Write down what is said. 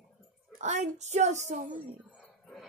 I just saw that.